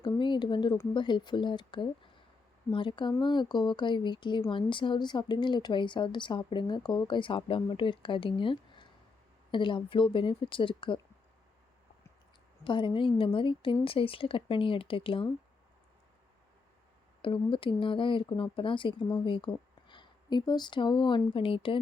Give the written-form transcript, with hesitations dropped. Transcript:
இது வந்து ரொம்ப ஹெல்ப்ஃபுல்லாக இருக்குது. மறக்காமல் கோவக்காய் வீக்லி ஒன்ஸாவது சாப்பிடுங்க, இல்லை ட்வைஸாவது சாப்பிடுங்க. கோவக்காய் சாப்பிடாம மட்டும் இருக்காதீங்க. அதில் அவ்வளோ பெனிஃபிட்ஸ் இருக்குது. பாருங்கள், இந்த மாதிரி தின் சைஸில் கட் பண்ணி எடுத்துக்கலாம். ரொம்ப தின்னாக தான் இருக்கணும், அப்போ தான் சீக்கிரமாக வேகும். இப்போது ஸ்டவ் ஆன் பண்ணிவிட்டு.